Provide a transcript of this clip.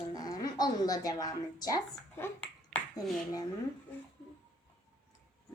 Onunla devam edeceğiz. Deneyelim.